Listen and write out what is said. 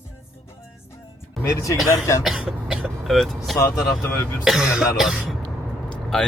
Meriç'e giderken Evet. sağ tarafta böyle bir sürü yerler var.